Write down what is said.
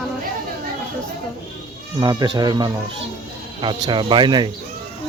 অসুস্থ। মা পেশারের মানুষ। আচ্ছা, ভাই নাই?